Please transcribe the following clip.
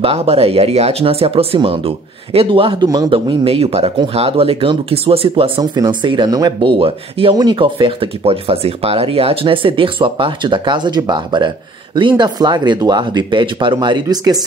Bárbara e Ariadna se aproximando. Eduardo manda um e-mail para Conrado alegando que sua situação financeira não é boa e a única oferta que pode fazer para Ariadna é ceder sua parte da casa de Bárbara. Linda flagra Eduardo e pede para o marido esquecer.